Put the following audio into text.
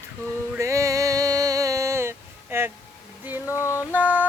থুড়ে একদিনও না।